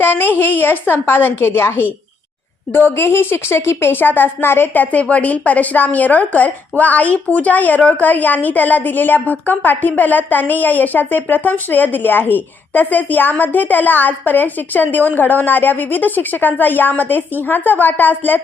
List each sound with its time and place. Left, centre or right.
0.0 s a woman's voice: left